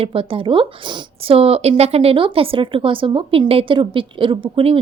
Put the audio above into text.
పోతారు. సో ఇందాక నేను పెసరట్టు కోసము పిండి అయితే రుబ్బుకుని.